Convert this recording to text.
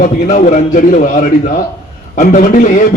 பாத்தீங்கன்னா ஒரு 5 அடியில ஒரு 6 அடி தான். அந்த வண்டியில.